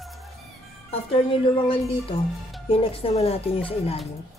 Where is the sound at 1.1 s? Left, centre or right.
Centre.